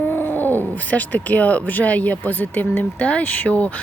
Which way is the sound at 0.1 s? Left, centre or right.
Left.